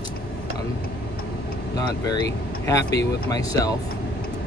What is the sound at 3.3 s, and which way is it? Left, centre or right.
Speech, centre.